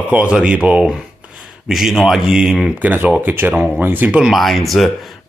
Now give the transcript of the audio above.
Qualcosa tipo vicino agli, che ne so, che c'erano i Simple Minds.